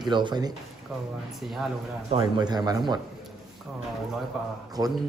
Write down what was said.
กิโลไฟต์นี้ ก็ประมาณ4-5 โลได้ ต่อยมวยไทยมาทั้งหมด ก็100กว่า คน